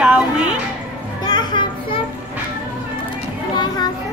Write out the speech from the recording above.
Shall we? Can I have some? Can I have some?